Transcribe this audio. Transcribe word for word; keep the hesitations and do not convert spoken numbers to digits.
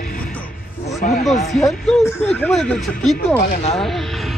Son doscientos, güey. ¿Cómo de que chiquito? No paga nada.